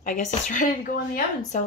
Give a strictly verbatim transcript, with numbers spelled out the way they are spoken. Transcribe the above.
I guess it's ready to go in the oven, so.